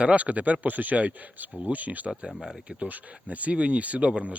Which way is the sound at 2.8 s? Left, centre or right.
Right.